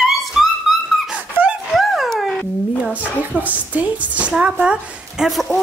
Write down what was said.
5 jaar! Mias ligt nog steeds te slapen. En voor